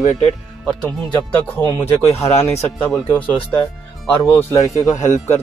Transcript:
और तुम जब तक हो मुझे कोई हरा नहीं सकता बोल के वो सोचता है और वो उस लड़के को हेल्प कर।